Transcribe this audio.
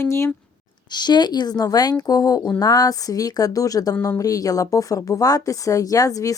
Ще із новенького у нас Віка дуже давно мріяла пофарбуватися. Я, звісно,